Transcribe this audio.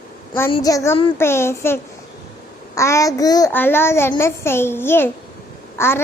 வஞ்சகம் பேசில். அழகு அலாதன செய்யில்.